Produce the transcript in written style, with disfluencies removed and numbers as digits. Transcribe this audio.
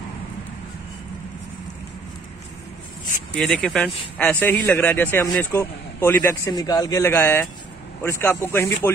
ये देखिए फ्रेंड्स, ऐसे ही लग रहा है जैसे हमने इसको पॉलीबैग से निकाल के लगाया है और इसका आपको कहीं भी पॉली।